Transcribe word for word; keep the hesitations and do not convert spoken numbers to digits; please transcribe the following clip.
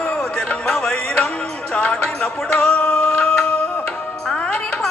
జన్మ వైరం చాటినప్పుడో.